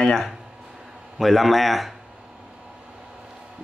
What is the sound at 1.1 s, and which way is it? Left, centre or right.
Speech, centre.